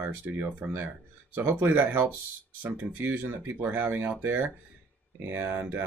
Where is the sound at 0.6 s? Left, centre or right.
Right.